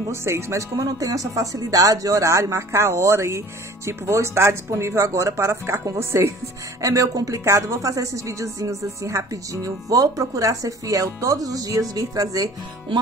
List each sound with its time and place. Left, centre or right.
0.1 s speech: right